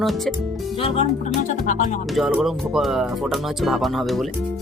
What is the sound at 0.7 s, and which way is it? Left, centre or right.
Speech, left.